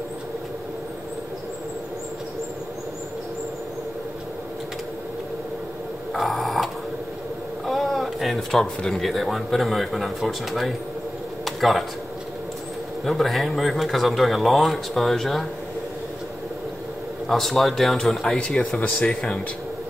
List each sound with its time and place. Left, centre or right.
6.1 s dog: centre
7.6 s speech: centre
11.4 s a sound: centre
13.0 s speech: centre
17.3 s speech: centre
18.8 s speech: centre